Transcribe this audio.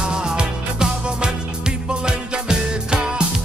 The government people in Jamaica.